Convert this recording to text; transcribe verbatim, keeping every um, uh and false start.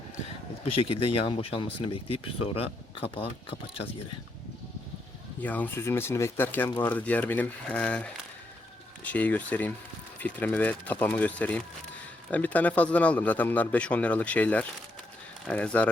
Evet, bu şekilde yağın boşalmasını bekleyip sonra kapağı kapatacağız geri. Yağın süzülmesini beklerken bu arada diğer benim ee, şeyi göstereyim. Filtremi ve tapamı göstereyim. Ben bir tane fazladan aldım. Zaten bunlar beş on liralık şeyler. Yani zarar.